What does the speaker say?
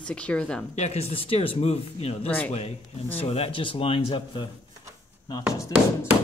Secure them. Yeah, because the stairs move, you know, this way, and so that just lines up the, not just this one.